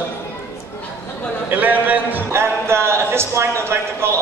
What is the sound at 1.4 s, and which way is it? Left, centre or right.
Speech, right.